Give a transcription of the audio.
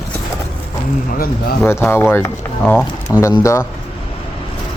Maganda. Dwight Howard. Oh, ang ganda.